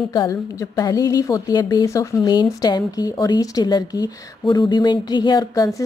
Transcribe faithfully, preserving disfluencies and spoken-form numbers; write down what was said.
कल्म, जो पहली लीफ होती है base of main stem की और ईच टिलर की, वो रूडिमेंट्री है और कंसिस्ट।